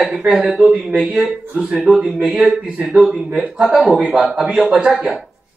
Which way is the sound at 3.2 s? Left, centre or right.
Right.